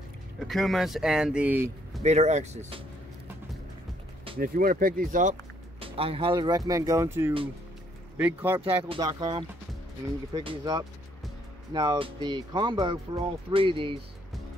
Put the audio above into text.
Okumas and the Vader X's. And if you want to pick these up, I highly recommend going to bigcarptackle.com and you can pick these up. Now the combo for all three of these